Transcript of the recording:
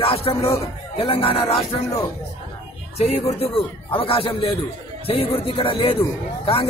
రాష్ట్రంలో, తెలంగాణ రాష్ట్రంలో చెయ్యి గుర్తుకు అవకాశం లేదు, చెయ్యి గుర్తు ఇక్కడ లేదు. కాంగ్రెస్.